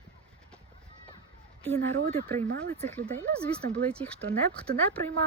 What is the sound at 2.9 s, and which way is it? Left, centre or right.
Speech, centre.